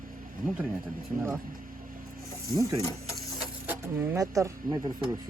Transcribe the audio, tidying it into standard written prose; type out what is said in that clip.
Внутрішня тобі чи наружня? Внутрішня? Метр. Метр 46.